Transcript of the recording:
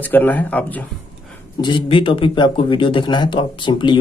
करना है। आप जो जिस भी टॉपिक पे आपको वीडियो देखना है तो आप सिंपली।